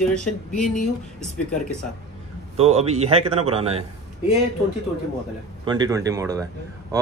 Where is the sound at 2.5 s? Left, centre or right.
Centre.